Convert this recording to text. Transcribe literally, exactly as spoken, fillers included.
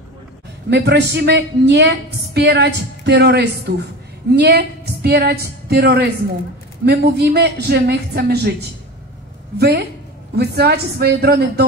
My prosimy nie wspierać terrorystów, nie wspierać terroryzmu. My mówimy, że my chcemy żyć. Wy wysyłacie swoje drony do